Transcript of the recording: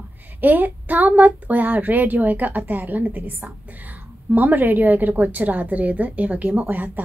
ඒ තාමත් ඔයා රේඩියෝ එක අතෑරලා නැති නිසා. මම රේඩියෝ එකට කොච්චර ආදරේද, ඒ වගේම ඔයත්.